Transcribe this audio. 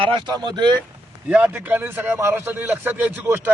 महाराष्ट्रामध्ये या ठिकाणी सगळ्या महाराष्ट्राने लक्षात घ्यायची गोष्ट.